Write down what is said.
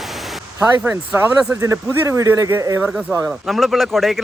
Hi friends, travellers എഡ്ജിന്റെ പുതിയൊരു വീഡിയോയിലേക്ക് ഏവർക്കും സ്വാഗതം. നമ്മളിപ്പോൾ.